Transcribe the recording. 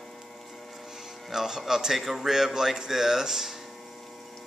Now I'll take a rib like this.